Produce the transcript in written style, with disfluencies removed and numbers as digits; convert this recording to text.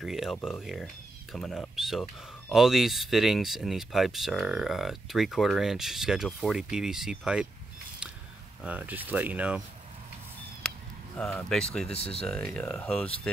Elbow here coming up. So all these fittings and these pipes are 3/4 inch Schedule 40 PVC pipe. Just to let you know. Basically, this is a hose.